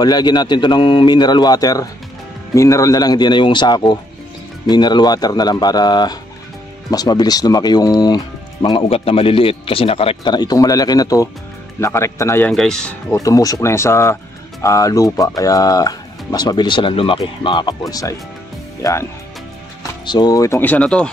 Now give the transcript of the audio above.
Lagyan natin to ng mineral water. Mineral na lang, hindi na yung sako. Mineral water na lang para mas mabilis lumaki yung mga ugat na maliliit kasi nakarekta na. Itong malalaki na to, nakarekta na yan guys, o tumusok na yan sa lupa, kaya mas mabilis silang lumaki mga kabonsai. Yan. So itong isa na to,